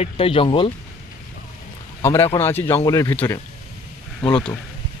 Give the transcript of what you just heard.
এটাই জঙ্গল, আমরা এখন আছি জঙ্গলের ভিতরে মূলত।